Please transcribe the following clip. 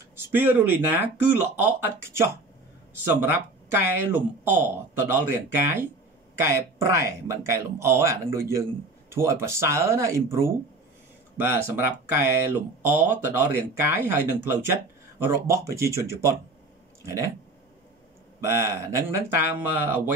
Spirulina គឺល្អឥតខ្ចោះសម្រាប់កែលម្អទៅដល់រាងកាយ កែប្រែ មិនកែលម្អ អានឹងដូចយើងធ្វើឲ្យប្រសើរណា improve បាទ សម្រាប់កែលម្អទៅដល់រាងកាយហើយនិងផ្លូវចិត្តរបស់ប្រជាជនជប៉ុន ឃើញទេ? បាទ ហ្នឹងតាមអ្វី។